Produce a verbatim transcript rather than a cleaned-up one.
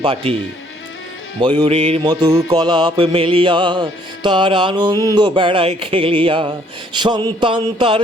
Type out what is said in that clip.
বাটি। ময়ূরের মতো কলাপ মেলিয়া তার আনন্দ বেড়ায় খেলিয়া, সন্তান তার।